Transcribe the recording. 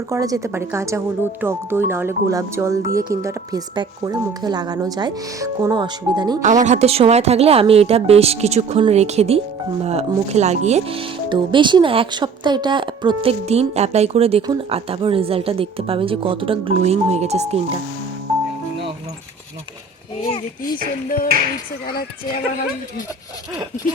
করা যেতে পারে। কাঁচা হলুদ, টক দই, নাহলে গোলাপ জল দিয়ে কিন্তু একটা ফেস প্যাক করে মুখে লাগানো যায়, কোনো অসুবিধা নেই। আমার হাতে সময় থাকলে আমি এটা বেশ কিছুক্ষণ রেখে দিই মুখে লাগিয়ে। তো বেশি না, এক সপ্তাহ এটা প্রত্যেক দিন অ্যাপ্লাই করে দেখুন, আর তারপর রেজাল্টটা দেখতে পাবেন যে কতটা গ্লোয়িং হয়ে গেছে স্কিনটা। এই যে কি সুন্দর রিক্সা চালাচ্ছে আমার হাজবেন্ড।